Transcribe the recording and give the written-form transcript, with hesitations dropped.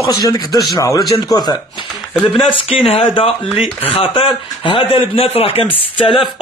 خاص يجي عندك غدا الجمعة ولا تجي عندك وفاء. البنات كاين هذا اللي خطير، هذا البنات راه كان ب 6000.